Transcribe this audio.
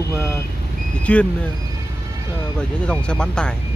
Thì chuyên về những cái dòng xe bán tải.